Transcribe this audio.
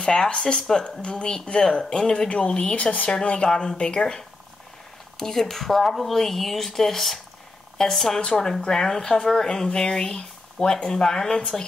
Fastest, but the individual leaves have certainly gotten bigger. You could probably use this as some sort of ground cover in very wet environments, like